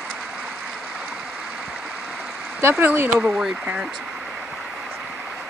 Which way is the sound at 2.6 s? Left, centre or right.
Right.